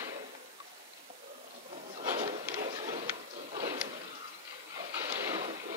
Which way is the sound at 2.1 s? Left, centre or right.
Right.